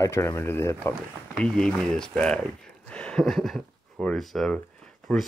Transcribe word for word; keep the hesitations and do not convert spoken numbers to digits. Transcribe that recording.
I turned him into the hip puppet. He gave me this bag. forty-seven.